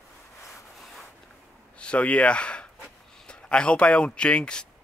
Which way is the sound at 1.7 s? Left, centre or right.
Left.